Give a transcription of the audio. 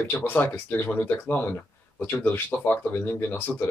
Kaip čia pasakius, kiek žmonių, tiek nuomonių. Tačiau dėl šito fakto vieningai nesutaria.